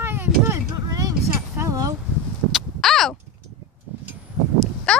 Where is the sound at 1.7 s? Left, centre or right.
Right.